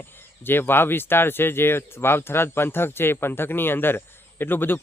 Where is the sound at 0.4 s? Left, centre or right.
Left.